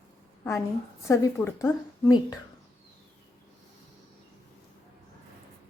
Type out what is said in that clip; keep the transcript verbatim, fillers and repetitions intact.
आणि चवीपुरतं मीठ.